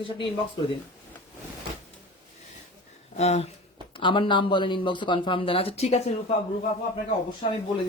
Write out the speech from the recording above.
আপনি ইনবক্স করে দিন। আমার নাম বলেন, ইনবক্সে কনফার্ম দেন। আচ্ছা ঠিক আছে রূপা, রূপা আপু, আপনাকে অবশ্যই আমি বলে।